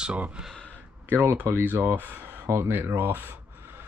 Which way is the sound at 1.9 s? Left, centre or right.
Right.